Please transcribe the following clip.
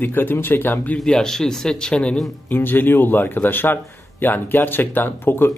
Dikkatimi çeken bir diğer şey ise çenenin inceliği oldu arkadaşlar. Yani gerçekten Poco.